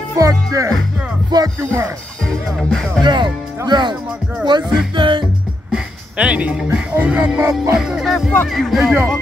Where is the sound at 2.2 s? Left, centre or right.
Centre.